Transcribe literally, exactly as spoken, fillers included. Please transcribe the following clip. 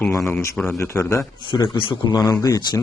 Kullanılmış bu radyatörde. Sürekli su kullanıldığı için.